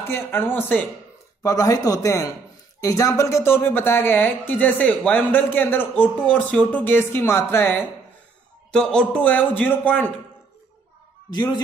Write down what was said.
के अणुओं से प्रभावित होते हैं। एग्जाम्पल के तौर पे बताया गया है कि जैसे वायुमंडल के अंदर O2 और CO2 gas की मात्रा है, तो O2 है वो 0.00।